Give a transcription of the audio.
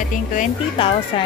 Ating 20,000.